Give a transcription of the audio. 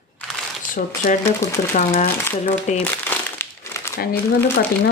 So thread கொடுத்துருக்காங்க, Cello tape. And இது வந்து பார்த்திங்கன்னா